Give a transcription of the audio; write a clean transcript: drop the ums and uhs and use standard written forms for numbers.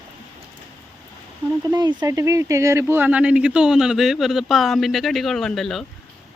നമുക്ക് നൈസായിട്ട് വീട്ടിൽ കയറി പോവാന്നാണ് എനിക്ക് തോന്നണത്. വെറുതെ പാമ്പിന്റെ കടി കൊള്ളണ്ടല്ലോ.